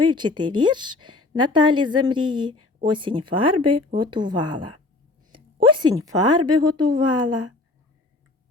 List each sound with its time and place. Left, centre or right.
0.0 s speech: centre